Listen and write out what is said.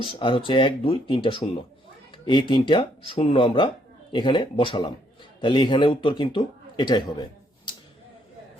আর হচ্ছে 1 2 3টা শূন্য, এই তিনটা শূন্য আমরা এখানে বসালাম। তাহলে এখানে উত্তর কিন্তু এটাই হবে।